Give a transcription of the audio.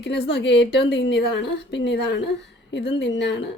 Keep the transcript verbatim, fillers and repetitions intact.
Thickness നോക്കി ഏറ്റവും തിന്നിതാണ്, പിന്നെ ഇതാണ്, ഇതും തിന്നാണ്.